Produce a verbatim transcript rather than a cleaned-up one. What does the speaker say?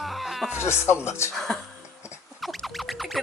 그래서 싸움 나지.